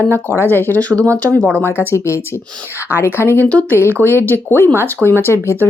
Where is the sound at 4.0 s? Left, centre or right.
Left.